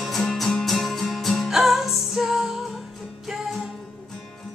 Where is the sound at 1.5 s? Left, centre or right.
Centre.